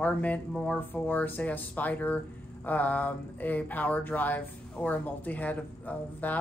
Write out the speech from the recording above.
Are meant more for, say, a spider, a power drive, or a multi-head of that.